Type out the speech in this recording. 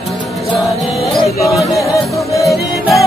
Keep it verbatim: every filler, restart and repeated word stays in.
जाने कौन है तू मेरी।